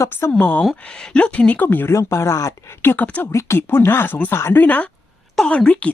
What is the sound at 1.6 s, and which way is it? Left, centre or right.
Speech, left.